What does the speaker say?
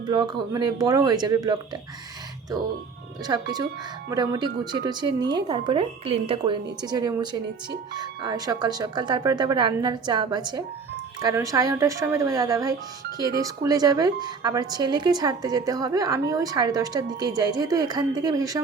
Blog মানে বড় হয়ে যাবে ব্লগটা। তো সব কিছু মোটামুটি গুছিয়ে টুছিয়ে নিয়ে তারপরে ক্লিনটা করে নিচ্ছি, ঝেড়ে মুছে নিচ্ছি। আর সকাল সকাল তারপরে তো আবার রান্নার চাপ আছে, কারণ 9:30টার সময় তোমার দাদাভাই খেয়ে দিয়ে স্কুলে যাবে, আবার ছেলেকে ছাড়তে যেতে হবে। আমি ওই 10:30টার দিকেই যাই, যেহেতু এখান থেকে ভীষণ।